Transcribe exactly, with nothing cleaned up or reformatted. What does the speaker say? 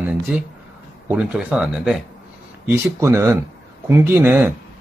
오른쪽에 써놨는데, 이십구는 공기는